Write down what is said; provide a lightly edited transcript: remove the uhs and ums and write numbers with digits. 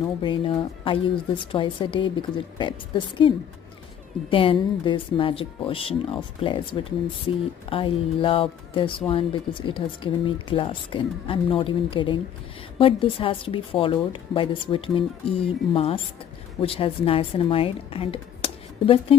No-brainer. I use this twice a day because it preps the skin. Then this magic potion of Klairs Vitamin C. I love this one because it has given me glass skin. I'm not even kidding. But this has to be followed by this vitamin E mask, which has niacinamide. And the best thing